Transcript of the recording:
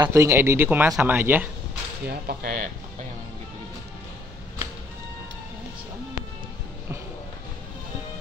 Teuing Didi kumaha sama aja. Ya pakai apa yang gitu-gitu.